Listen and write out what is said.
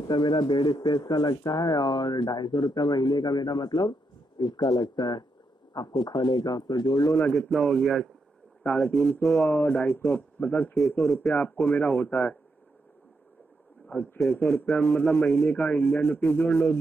रुपया मेरा bed space का लगता है और 250 रुपया महीने का मेरा मतलब इसका लगता है आपको खाने का। तो जोड़ लो ना कितना हो गया, 350 और 250, मतलब 600 रुपया आपको मेरा होता है। और 600 रुपया मतलब महीने का इंडियन रुपीज जोड़ लो।